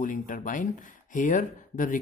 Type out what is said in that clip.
Cooling turbine. Here the